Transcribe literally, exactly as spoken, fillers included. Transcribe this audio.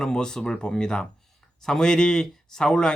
모습을 봅니다. 사무엘이 사울 왕.